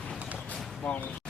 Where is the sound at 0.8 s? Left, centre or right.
Left.